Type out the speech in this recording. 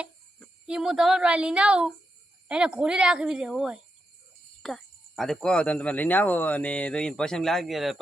એ હું તમારા પાસે લઈને આવું, એને ઘોડી રાખવી છે હોય. હા, તો કહો તમે લઈને આવો અને જો એને પસંદ લાગે.